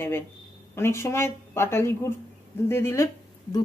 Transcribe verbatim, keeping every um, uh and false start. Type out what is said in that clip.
নেবেন। অনেক সময় পাটালি গুড় দুধে দিলে দুধ।